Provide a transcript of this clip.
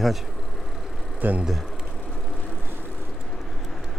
Jechać tędy.